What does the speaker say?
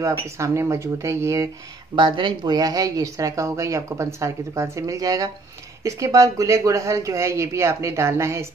आपके सामने मौजूद है, ये बादरंज बोया है, ये इस तरह का होगा, ये आपको पंसार की दुकान से मिल जाएगा। इसके बाद गुले गुड़हल जो है ये भी आपने डालना है।